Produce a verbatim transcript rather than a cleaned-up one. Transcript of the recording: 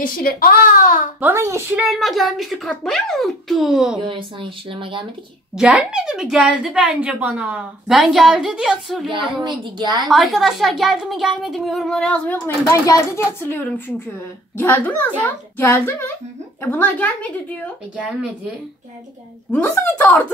Yeşil. Aa, bana yeşil elma gelmişti, katmayı mı unuttum? Yok, sana yeşil elma gelmedi ki. Gelmedi mi? Geldi bence bana. Ben geldi diye hatırlıyorum. Gelmedi gelmedi. Arkadaşlar geldi mi gelmedi mi yorumlara yazmayı unutmayın. Ben geldi diye hatırlıyorum çünkü. Geldi mi Hazal? Geldi. Geldi mi? Hı hı. E bunlar gelmedi diyor. E gelmedi. Geldi geldi. Bu nasıl bir tartı?